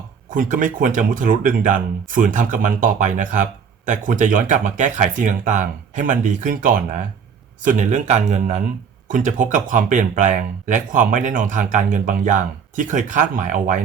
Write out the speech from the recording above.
คุณก็ไม่ควรจะมุทะลุดึงดัน ฝืนทำกับมันต่อไปนะครับ แต่ควรจะย้อนกลับมาแก้ไขสิ่งต่างๆ ให้มันดีขึ้นก่อนนะ ส่วนในเรื่องการเงินนั้น คุณจะพบกับความเปลี่ยนแปลง และความไม่แน่นอนทางการเงินบางอย่าง ที่เคยคาดหมายเอาไว้